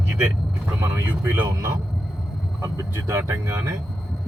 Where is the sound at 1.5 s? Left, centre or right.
Right.